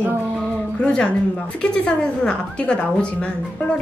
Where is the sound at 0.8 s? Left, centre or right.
Centre.